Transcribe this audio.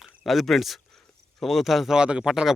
అది ఫ్రెండ్స్. తర్వాత పట్టాలు.